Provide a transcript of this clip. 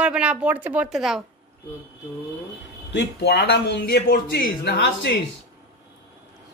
করবে না, পড়তে পড়তে দাও। 14। তুই পড়াটা মন দিয়ে পড়ছিস না হাসছিস?